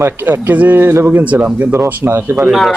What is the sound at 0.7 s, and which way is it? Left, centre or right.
Speech, right.